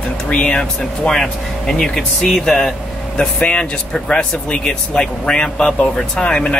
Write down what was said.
then 3 amps, then 4 amps, and you could see the fan just progressively gets like ramp up over time. And